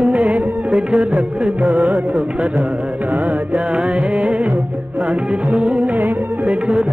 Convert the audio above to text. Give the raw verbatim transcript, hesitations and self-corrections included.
पे जो रख दो तो करार आ जाए, हाथ सीने पे जो।